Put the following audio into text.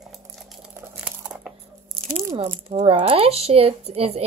A brush. It is